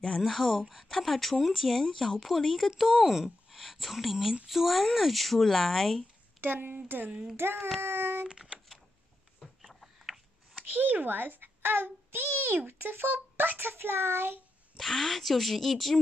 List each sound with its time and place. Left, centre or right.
0.2 s speech: centre
2.8 s speech: centre
6.4 s a child's voice: right
7.4 s a child's voice: right
8.3 s a sound: centre
9.8 s a sound: centre
10.5 s a child's voice: right
14.8 s speech: centre